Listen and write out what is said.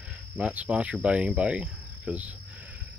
Not sponsored by anybody, because